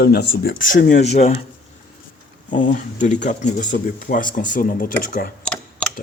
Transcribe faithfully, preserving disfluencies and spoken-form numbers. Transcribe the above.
Uszczelniacz sobie przymierzę. O, delikatnie go sobie płaską stroną młoteczka.